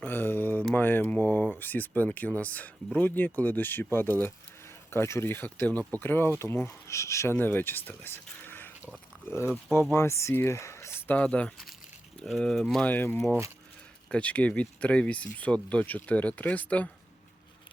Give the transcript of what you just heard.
Маємо всі спинки у нас брудні, коли дощі падали, качур їх активно покривав, тому ще не вичистились. От. По масі стада маємо качки від 3800 до 4300.